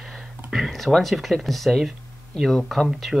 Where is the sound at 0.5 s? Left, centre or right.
Centre.